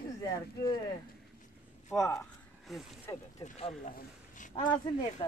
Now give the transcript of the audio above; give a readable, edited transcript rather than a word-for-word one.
Güzel kız. Bak. Tövbe tövbe Allah'ım. Anası nerede?